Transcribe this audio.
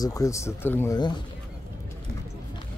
За което сте тръгнали.